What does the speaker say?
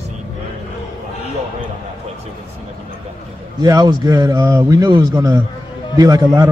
Seen there, and you all right on that play too. It seemed like you made that play. Yeah, I was good. We knew it was going to be like a lateral.